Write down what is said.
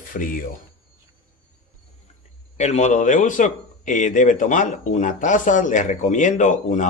Frío. El modo de uso, debe tomar una taza, les recomiendo una.